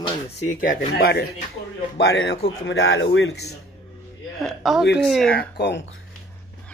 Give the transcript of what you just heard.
Man, see cat and body no cook for me all the Wilkes. Ugly. Wilkes are conk.